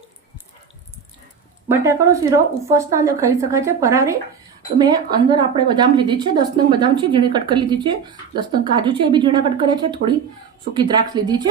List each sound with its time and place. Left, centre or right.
1.6 s a woman's voice: centre